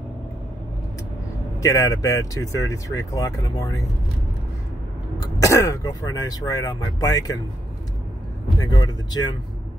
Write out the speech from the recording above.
Get out of bed 2:30, 3 o'clock in the morning. Go for a nice ride on my bike and then go to the gym.